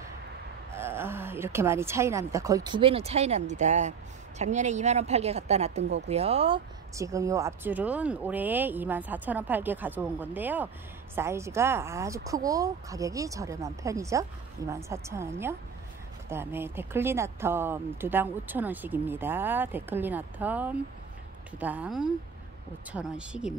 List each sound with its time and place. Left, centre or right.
0.7 s a woman's voice: centre